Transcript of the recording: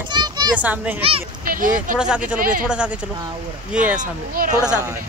ये सामने है, ये थोड़ा सा आगे चलो भैया, थोड़ा सा आगे चलो। हाँ, ये है सामने, थोड़ा सा आगे।